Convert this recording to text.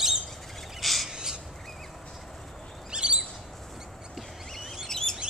(no speech)